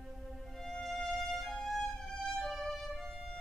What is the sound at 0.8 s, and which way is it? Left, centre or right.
Violin, centre.